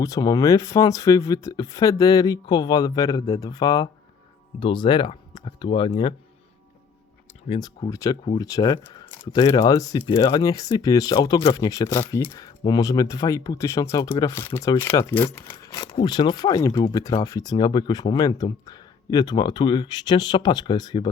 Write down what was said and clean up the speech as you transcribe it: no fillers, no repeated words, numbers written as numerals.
Co mamy? Fans favorite Federico Valverde 2-0 aktualnie. Więc kurczę, kurczę. Tutaj Real sypie, a niech sypie, jeszcze autograf niech się trafi, bo możemy 2,5 tysiąca autografów na cały świat jest. Kurczę, no fajnie byłoby trafić, co nie, albo jakiegoś momentum. Ile tu ma? Tu jakaś cięższa paczka jest chyba.